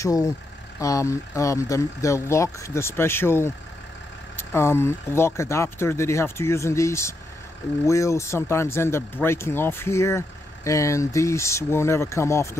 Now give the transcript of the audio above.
The special lock adapter that you have to use in these will sometimes end up breaking off here, and these will never come off.